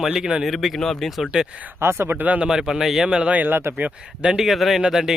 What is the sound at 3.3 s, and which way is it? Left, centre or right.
Speech, right.